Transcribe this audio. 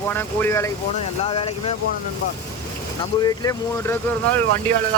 போனேன், கூலி வேலைக்கு போனேன், எல்லா வேலைக்குமே போனேன் நண்பா. நம்ம வீட்லேயே 3 ட்ரக்கு இருந்தாலும் வண்டி வேலை.